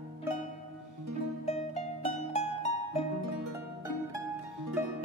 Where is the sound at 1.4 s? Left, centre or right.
Centre.